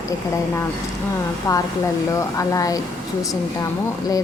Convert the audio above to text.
ఎక్కడైనా పార్కులలో అలా చూసింటాము.